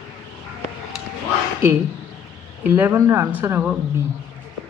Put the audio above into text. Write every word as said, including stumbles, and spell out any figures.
ଏ। ଇଲେଭେନର answer ହେବ ବି।